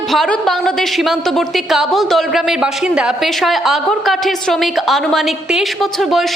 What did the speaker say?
ভারত বাংলাদেশ সীমান্তবর্তী কাবল দলগ্রামের বাসিন্দা পেশায় আগর কাঠের শ্রমিক আনুমানিক 23 বছর বয়সী।